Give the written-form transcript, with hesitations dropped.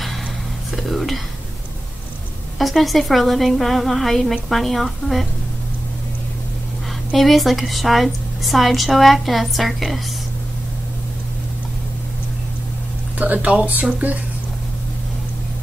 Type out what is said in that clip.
Food. I was gonna say for a living, but I don't know how you'd make money off of it. Maybe it's like a sideshow act in a circus. The adult circus?